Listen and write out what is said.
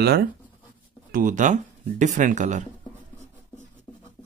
To the different color.